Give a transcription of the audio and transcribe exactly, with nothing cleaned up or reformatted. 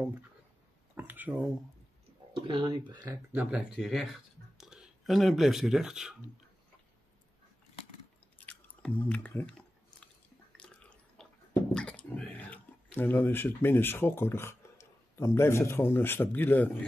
Zo. Ja, ik begrijp. Dan blijft hij recht. En dan blijft hij recht. Oké. Ja. En dan is het minder schokkerig. Dan blijft het gewoon een stabiele.